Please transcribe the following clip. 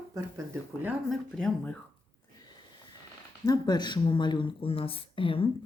Перпендикулярних прямих. На першому малюнку у нас М.